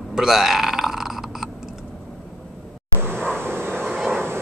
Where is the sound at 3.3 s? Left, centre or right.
Right.